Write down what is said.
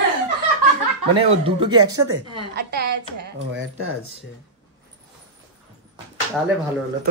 মানে ও দুটো কি একসাথে? হ্যাঁ, অ্যাটাচ। হ্যাঁ। ও একটা আছে, তাহলে ভালো হলো।